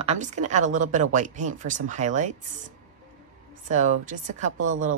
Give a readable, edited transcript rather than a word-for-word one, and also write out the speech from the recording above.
I'm just gonna add a little bit of white paint for some highlights. So just a couple of little